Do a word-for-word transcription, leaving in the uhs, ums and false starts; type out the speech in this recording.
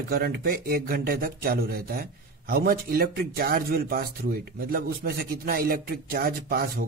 Current पे एक घंटे तक चालू रहता है। How much electric charge will pass through it, मतलब उसमें से कितना electric charge pass होगा।